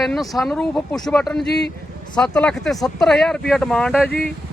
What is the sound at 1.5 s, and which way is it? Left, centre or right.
Speech, left.